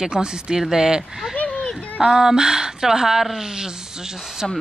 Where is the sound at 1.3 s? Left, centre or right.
Left.